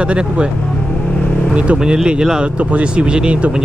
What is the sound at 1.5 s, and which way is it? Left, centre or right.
Speech, centre.